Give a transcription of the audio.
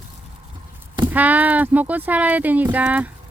다 먹고 살아야 되니까.